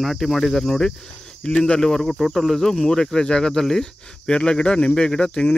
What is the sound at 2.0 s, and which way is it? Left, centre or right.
Speech, centre.